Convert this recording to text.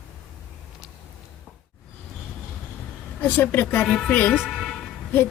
अशा प्रकारे फ्रेंड्स, हे.